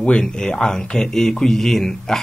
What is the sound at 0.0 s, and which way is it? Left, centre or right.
Speech, centre.